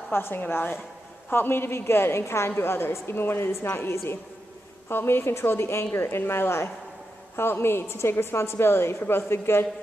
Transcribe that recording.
Fussing about it. Help me to be good and kind to others, even when it is not easy. Help me to control the anger in my life. Help me to take responsibility for both the good